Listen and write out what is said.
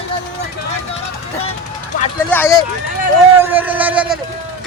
फाटलेले आहे. ओ, रे, रे, रे, रे, रे.